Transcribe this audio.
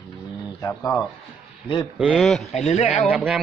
นี่ครับก็ รีบไปเรื่อยๆครับผม งามครับงาม